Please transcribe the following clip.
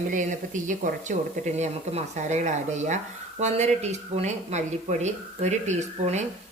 ചെയ്യുന്നപ്പോൾ തീ കുറച്ച് കൊടുത്തിട്ടുണ്ടെങ്കിൽ നമുക്ക് മസാലകൾ ആഡ് ചെയ്യാം. 1.5 ടീസ്പൂണ് മല്ലിപ്പൊടി, 1 ടീസ്പൂണ്.